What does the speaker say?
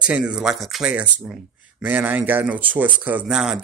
Is like a classroom. Man, I ain't got no choice because now.